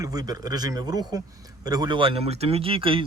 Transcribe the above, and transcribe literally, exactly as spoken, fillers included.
Вибір режимів руху, регулювання мультимедійкою.